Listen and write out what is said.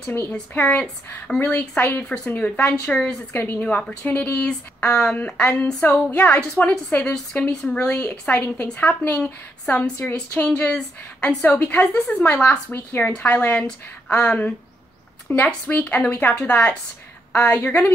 To meet his parents. I'm really excited for some new adventures. It's going to be new opportunities. And so, yeah, I just wanted to say there's going to be some really exciting things happening, some serious changes. And so because this is my last week here in Thailand, next week and the week after that, you're going to be